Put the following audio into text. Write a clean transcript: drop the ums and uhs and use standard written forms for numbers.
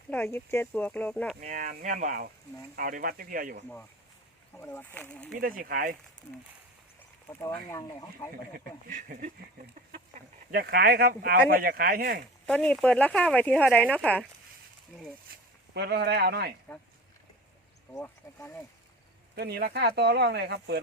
127บวกลบเนาะ แม่นแม่นบ่เอา แม่น เอาได้วัดจักเทียอยู่บ่ บ่เขาบ่ได้วัดเพื่อ มีแต่สิขาย เพราะแต่ว่ายางได้เขาขายบ่ได้ อยากขายครับเอาไปอยากขายแห้ง ตอนนี้เปิดราคาไว้ที่เท่าใดเนาะค่ะ นี่ เปิดไว้เท่าไรเอาหน่อย ตัวจัดการเลย ตัวนี้ราคาต่อรองเลยครับเปิด